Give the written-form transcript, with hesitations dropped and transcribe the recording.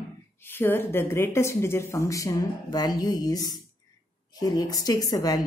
Here the greatest integer function value is, here x takes a value.